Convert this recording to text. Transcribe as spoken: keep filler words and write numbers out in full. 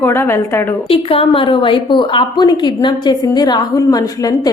కూడా వెళ్తాడు. ఇక మరోవైపు అప్పుని కిడ్నాప్ చేసింది రాహుల్ మనుషులని.